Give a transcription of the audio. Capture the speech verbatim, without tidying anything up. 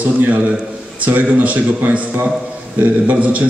Wschodniej, ale całego naszego państwa. Bardzo często.